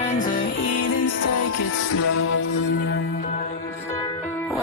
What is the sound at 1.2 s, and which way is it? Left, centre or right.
Music, left.